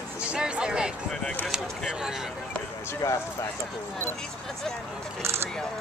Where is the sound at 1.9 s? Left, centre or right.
Centre.